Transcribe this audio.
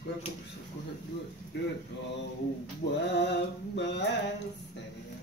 Go ahead, do it, do it. Oh, my.